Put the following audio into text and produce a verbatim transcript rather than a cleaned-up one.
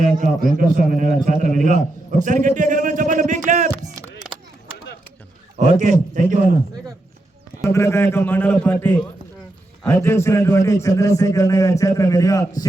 వెంకటస్వామి గారి చేతుల మీదుగా ఒకసారి గట్టిగా గట్టిగా చెప్పండి. Big claps. Okay, thank you అన్న. యొక్క మండల పార్టీ అధ్యక్షులైనటువంటి చంద్రశేఖర్ గారి చేతుల మీదుగా.